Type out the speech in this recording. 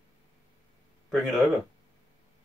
Bring it over.